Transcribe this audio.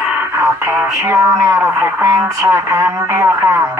Attenzione alla frequenza, cambio, cambio.